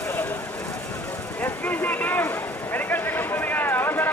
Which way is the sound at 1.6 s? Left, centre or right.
Left.